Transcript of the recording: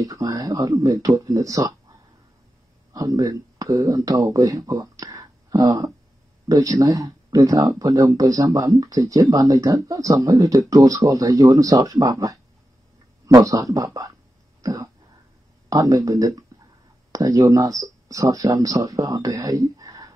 ខ្មែរអត់មានត្រួតពិនិត្យសោះ អត់មានធ្វើអន្តោប្រវេសន៍បង។ ដូច្នេះពេលថាបណ្ដឹង7ឆ្នាំបានសញ្ជាតិ បានន័យថាសម័យដូចទទួលស្គាល់ថាយួនស្របច្បាប់ហើយ មកស្របច្បាប់បាន អត់មានពិនិត្យថាយួនណាស្របច្បាប់ស្របច្បាប់អត់ទេហើយ។